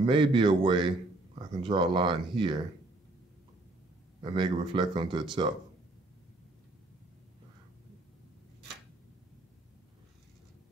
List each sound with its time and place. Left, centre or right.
0.0 s speech: right
4.2 s speech: right